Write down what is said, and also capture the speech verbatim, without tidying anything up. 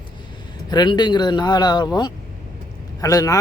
ரெண்டுங்கிறது நாலாகவும் அல்லது நாலு.